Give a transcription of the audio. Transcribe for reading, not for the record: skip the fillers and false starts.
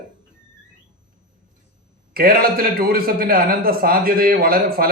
കേരളത്തിലെ ടൂറിസത്തിന്റെ അനന്ത സാധ്യതയെ വളരെ.